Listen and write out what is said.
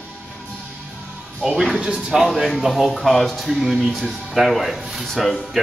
Or we could just tell them the whole car is 2 millimeters that way. So get